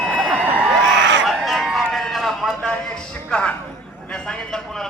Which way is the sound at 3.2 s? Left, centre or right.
Centre.